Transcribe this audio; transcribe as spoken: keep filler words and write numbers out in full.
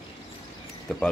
Kepala.